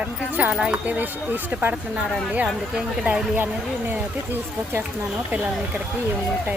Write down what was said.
చాలా అయితే ఇష్టపడుతున్నారండి. అందుకే ఇంక డైలీ అనేది నేనైతే తీసుకొచ్చేస్తున్నాను పిల్లల్ని ఇక్కడికి ఈవినింగ్ టైం.